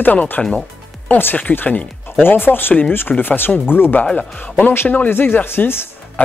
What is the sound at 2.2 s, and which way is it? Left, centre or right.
Speech, left.